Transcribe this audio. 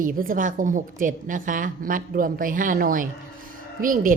4 พฤษภาคม 67 นะคะ มัดรวมไป 5 หน่วย วิ่งเด่น